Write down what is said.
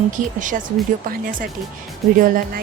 आणखी अशाच व्हिडिओ पाहण्यासाठी व्हिडिओला लाईक.